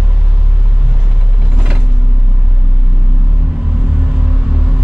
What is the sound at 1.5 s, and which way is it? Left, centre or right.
Creak, centre.